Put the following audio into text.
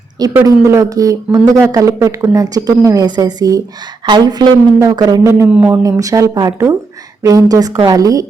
ఇప్పుడు ఇందులోకి ముందుగా కలిపి పెట్టుకున్న చికెన్ని వేసేసి హై ఫ్లేమ్ మీద ఒక 2-3 నిమిషాల పాటు వేయించేసుకోవాలి.